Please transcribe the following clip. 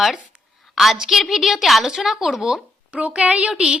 আজকের ভিডিওতে আলোচনা করব প্রোক্যারিওটিক।